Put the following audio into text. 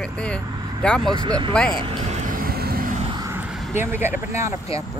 Right there. They almost look black. Then we got the banana pepper.